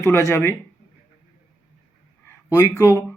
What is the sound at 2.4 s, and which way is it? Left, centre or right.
Speech, left.